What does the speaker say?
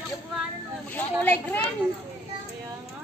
Yung kulay green.